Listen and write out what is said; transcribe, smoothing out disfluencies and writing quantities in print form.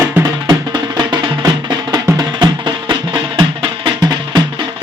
(no speech)